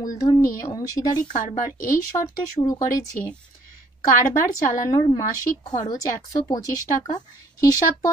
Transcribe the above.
মূলধন নিয়ে অংশীদারি কারবার এই শর্তে শুরু করে যে কারবার চালানোর মাসিক খরচ 125 টাকা, হিসাবপত্র।